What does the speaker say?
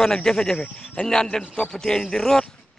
Nag jafe-jafe dañ daan dem topp teen di root.